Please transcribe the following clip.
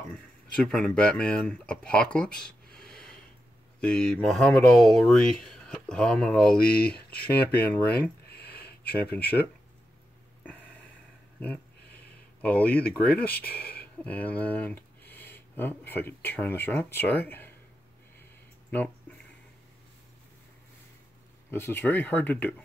Superman and Batman Apocalypse. The Muhammad Ali Champion Ring Championship. Yeah. Ali, the greatest. And then, oh, if I could turn this around, sorry. Nope. This is very hard to do.